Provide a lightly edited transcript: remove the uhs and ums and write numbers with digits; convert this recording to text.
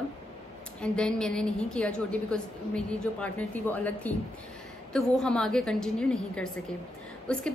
And then मैंने नहीं किया, छोड़ दिया, because मेरी जो पार्टनर थी वो अलग थी, तो वो हम आगे कंटिन्यू नहीं कर सके। उसके।